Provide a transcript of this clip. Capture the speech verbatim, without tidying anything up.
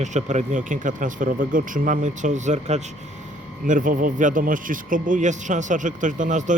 Jeszcze parę dni okienka transferowego. Czy mamy co zerkać nerwowo w wiadomości z klubu? Jest szansa, że ktoś do nas dojdzie?